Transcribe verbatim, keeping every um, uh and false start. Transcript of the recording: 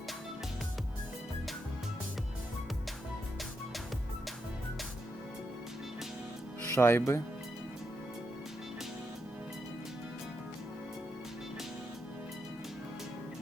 Шайби.